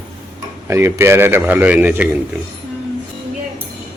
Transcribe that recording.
আজকে পেয়ারাটা ভালো এনেছে কিন্তু।